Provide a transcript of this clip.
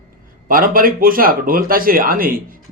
पारंपरिक पोशाख, ढोलताशे आणि